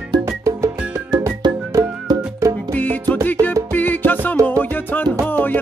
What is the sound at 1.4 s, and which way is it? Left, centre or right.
Music, right.